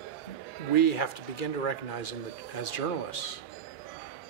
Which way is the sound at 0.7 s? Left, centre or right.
Left.